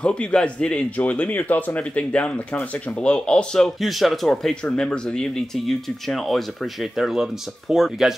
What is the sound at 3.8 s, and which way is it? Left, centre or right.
Speech, centre.